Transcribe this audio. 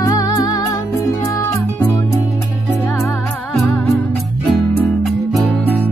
Mi armonía. Me gusta.